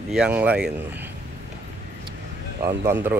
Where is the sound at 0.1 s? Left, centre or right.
Centre.